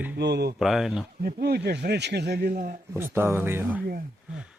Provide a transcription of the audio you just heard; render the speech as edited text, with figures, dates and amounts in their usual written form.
Ну. Правильно. Не пройдеш, річка залила. Поставили його.